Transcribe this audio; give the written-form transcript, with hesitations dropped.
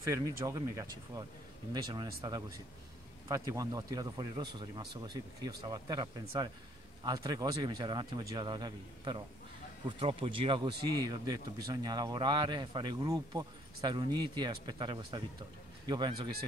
Fermi il gioco e mi cacci fuori. Invece non è stata così. Infatti quando ho tirato fuori il rosso sono rimasto così, perché io stavo a terra a pensare altre cose che mi si era un attimo girata la caviglia, però purtroppo gira così, ho detto bisogna lavorare, fare gruppo, stare uniti e aspettare questa vittoria. Io penso che se